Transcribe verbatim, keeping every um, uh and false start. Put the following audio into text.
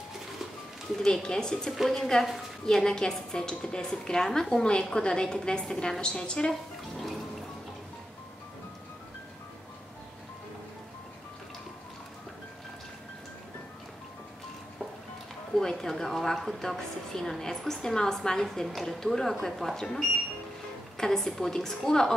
Dve kesice pudinga, jedna kesica je četrdeset grama. U mleko dodajte dvesta grama šećera. Kuvajte ga ovako dok se fino ne zgusne, malo smanjite temperaturu ako je potrebno. Kada se puding skuva,